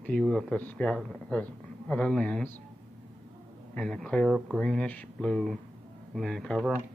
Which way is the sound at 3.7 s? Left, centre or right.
Centre.